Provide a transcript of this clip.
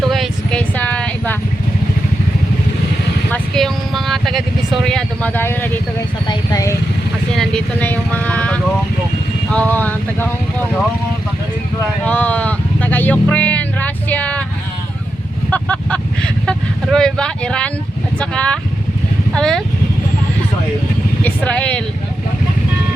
Guys kaysa iba. Maski yung mga taga Divisoria, dumadayo na dito guys sa Taytay. Kasi nandito na yung mga Taga Hong Kong. Oo, taga Hong Kong. Taga Hong Kong, taga Israel. Oo, taga Ukraine, Russia. Ano iba? Iran at saka ano yun? Israel. Israel.